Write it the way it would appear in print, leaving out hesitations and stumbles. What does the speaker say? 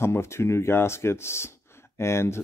Come with two new gaskets and